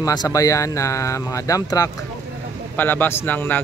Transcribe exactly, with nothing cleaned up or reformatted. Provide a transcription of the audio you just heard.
Masabayan na mga dump truck palabas ng Naga.